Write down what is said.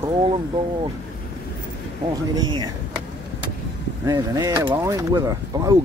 Crawling board. What's in here? There's an airline with a blow.